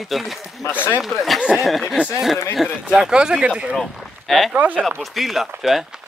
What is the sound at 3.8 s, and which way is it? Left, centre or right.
Speech, centre.